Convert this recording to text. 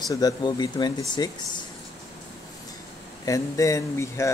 So that will be 26. And then we